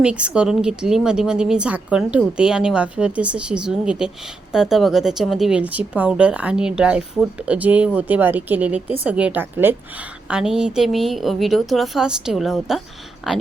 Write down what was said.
Mix करून घेतली. मध्ये मध्ये मी झाकण ठेवते आणि वाफेवरती असं शिजवून घेते. तर आता बघा, त्याच्यामध्ये वेलची पावडर आणि ड्रायफ्रूट जे होते बारीक केलेले ते सगळे टाकलेत. आणि इथे मी व्हिडिओ थोडा फास्ट ठेवला होता आणि.